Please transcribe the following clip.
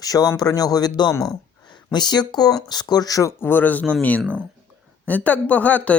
Що вам про нього відомо? Месьє Ко скорчив виразну міну. Не так багато.